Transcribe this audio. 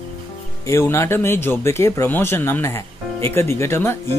ඒ වුණාට මේ ජොබ් එකේ ප්‍රොමෝෂන් නම් නැහැ. එක දිගටම.